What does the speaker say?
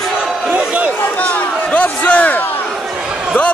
Dobrze!